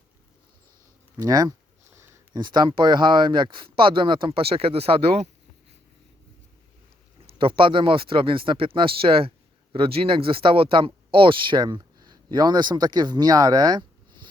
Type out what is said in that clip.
Nie? Więc tam pojechałem, jak wpadłem na tą pasiekę do sadu, to wpadłem ostro, więc na 15 rodzinek zostało tam 8. I one są takie w miarę.